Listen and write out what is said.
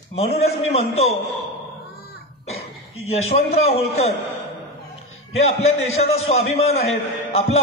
म्हणूनच मी म्हणतो की यशवंतराव होळकर हे आपल्या देशाचा स्वाभिमान आहेत, आपला.